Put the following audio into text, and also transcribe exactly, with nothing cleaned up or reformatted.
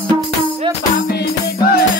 ए पापिनीको।